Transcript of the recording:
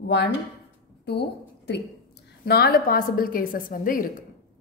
1, 2, 3, நாலு possible cases வந்து இருக்குது.